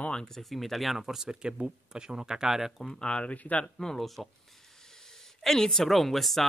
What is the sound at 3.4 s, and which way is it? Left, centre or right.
Speech, left.